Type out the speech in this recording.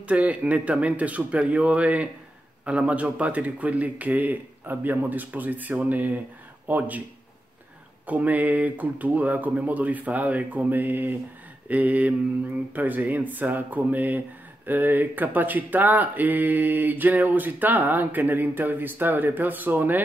Nettamente superiore alla maggior parte di quelli che abbiamo a disposizione oggi, come cultura, come modo di fare, come presenza, come capacità e generosità anche nell'intervistare le persone.